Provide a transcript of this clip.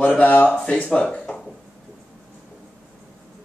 What about Facebook?